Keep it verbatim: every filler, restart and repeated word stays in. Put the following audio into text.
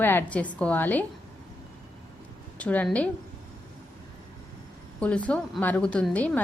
Add చేసుకోవాలి. చూడండి, పులుసు మరుగుతుంది.